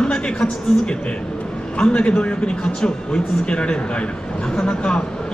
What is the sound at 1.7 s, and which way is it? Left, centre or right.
Speech, left.